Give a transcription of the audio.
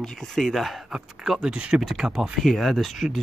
You can see that I've got the distributor cup off here. The